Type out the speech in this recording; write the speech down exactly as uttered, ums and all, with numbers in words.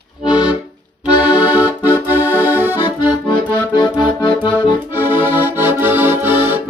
(no speech)